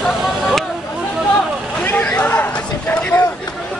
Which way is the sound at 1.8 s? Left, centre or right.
Left.